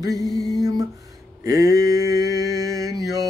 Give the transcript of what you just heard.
In your